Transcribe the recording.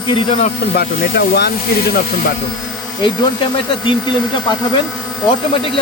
কি return option button, এটা 1K return option button. এই ড্রোন ক্যামেরাটা 3 কিলোমিটার পাঠাবেন, অটোমেটিকলি।